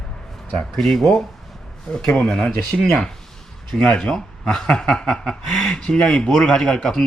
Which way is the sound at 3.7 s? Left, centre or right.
Centre.